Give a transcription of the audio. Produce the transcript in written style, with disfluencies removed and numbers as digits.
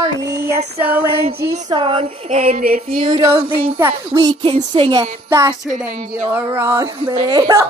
R-E-S-O-N-G song. And if you don't think that we can sing it faster, then you're wrong. But it